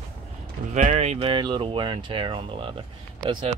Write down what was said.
Very, very little wear and tear on the leather. It does have